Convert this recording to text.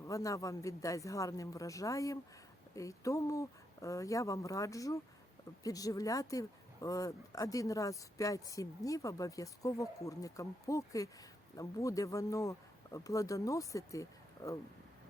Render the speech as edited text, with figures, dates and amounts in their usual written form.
Вона вам віддасть гарним врожаєм. І тому я вам раджу підживляти один раз в 5-7 днів обов'язково курником. Поки буде воно плодоносити.